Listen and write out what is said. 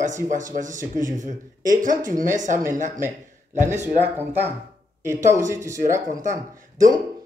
Voici, voici, voici ce que je veux. Et quand tu mets ça maintenant, mais l'âne sera content. Et toi aussi, tu seras content. Donc,